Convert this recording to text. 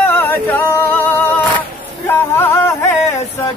जा रहा है।